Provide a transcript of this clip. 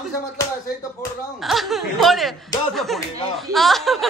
से मतलब ऐसे ही तो फोड़ रहा हूँ। फोड़े। 10 में फोड़िएगा।